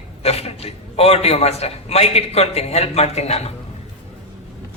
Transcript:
Definitely. Over to you, master. Mic ಇಟ್ಕೊಳ್ತೀನಿ, help ಮಾಡ್ತೀನಿ ನಾನು.